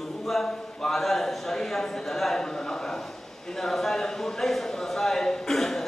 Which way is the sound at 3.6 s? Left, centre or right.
Centre.